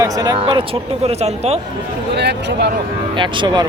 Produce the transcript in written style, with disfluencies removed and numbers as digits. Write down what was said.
রাখছেন? একবারে ছোট্ট করে চান তো। 112। 112।